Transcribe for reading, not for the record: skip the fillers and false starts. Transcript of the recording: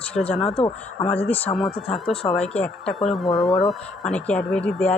ছিল জানো তো। আমার যদি সামর্থ্য থাকতো সবাইকে একটা করে বড় বড় মানে ক্যাডবেরি দেওয়ার।